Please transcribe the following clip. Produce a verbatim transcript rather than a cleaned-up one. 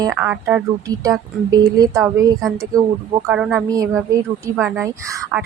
আটার রুটিটা বেলে তবে এখান থেকে উঠবো, কারণ আমি এভাবেই রুটি বানাই।